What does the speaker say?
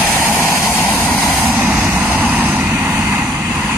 (no speech)